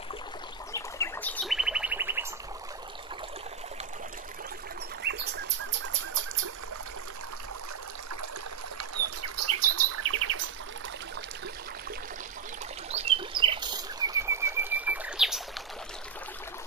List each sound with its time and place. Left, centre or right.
0.7 s bird: centre
5.0 s bird: right
8.7 s bird: right
12.9 s bird: centre